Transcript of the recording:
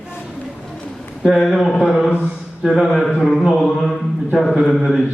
Değerli muhtarımız Celal Ertuğrul'un oğlunun nikah törenleri için.